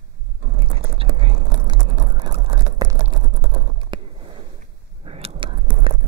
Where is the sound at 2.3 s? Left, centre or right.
Right.